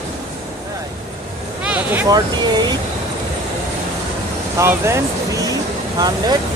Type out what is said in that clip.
48,300।